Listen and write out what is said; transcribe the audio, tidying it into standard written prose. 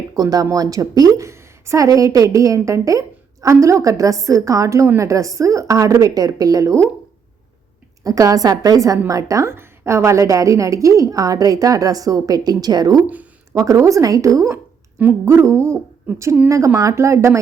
పెట్టుకుందాము అని చెప్పి. సరే టెడ్డీ ఏంటంటే అందులో ఒక డ్రెస్, కార్ట్లో ఉన్న డ్రెస్ ఆర్డర్ పెట్టారు పిల్లలు. ఒక సర్ప్రైజ్ అనమాట. వాళ్ళ డాడీని అడిగి ఆర్డర్ అయితే ఆ డ్రెస్సు పెట్టించారు. ఒకరోజు నైటు ముగ్గురు చిన్నగా మాట్లాడడం.